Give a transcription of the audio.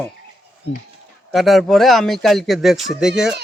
কাটার পরে আমি কালকে দেখছি, দেখে।